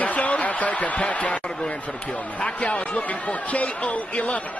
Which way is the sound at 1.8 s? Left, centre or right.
Left.